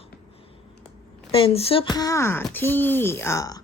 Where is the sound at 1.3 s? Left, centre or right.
Centre.